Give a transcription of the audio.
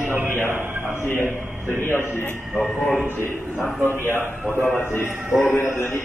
宮、芦屋、住吉、六甲市、三宮、元町、神戸の順に。